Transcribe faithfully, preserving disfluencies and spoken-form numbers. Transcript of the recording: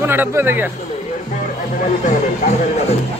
কোন আটাত বয়ে দেখিয়া।